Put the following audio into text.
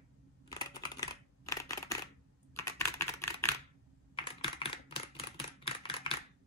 (no speech)